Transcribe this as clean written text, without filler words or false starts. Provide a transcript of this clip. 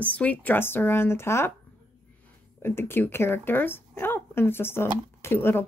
Sweet dresser on the top with the cute characters. Oh, and it's just a cute little